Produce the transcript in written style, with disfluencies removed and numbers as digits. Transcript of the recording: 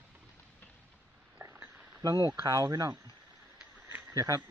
ละโงกขาวพี่น้อง เดี๋ยวครับ